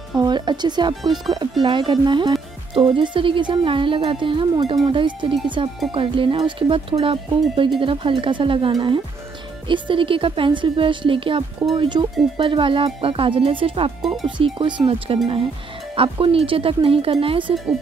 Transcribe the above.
और अच्छे से आपको इसको अप्लाई करना है। तो जिस तरीके से हम लाइनर लगाते हैं ना मोटा मोटा, इस तरीके से आपको कर लेना है। उसके बाद थोड़ा आपको ऊपर की तरफ हल्का सा लगाना है। इस तरीके का पेंसिल ब्रश लेके आपको जो ऊपर वाला आपका काजल है सिर्फ आपको उसी को स्मज करना है, आपको नीचे तक नहीं करना है, सिर्फ।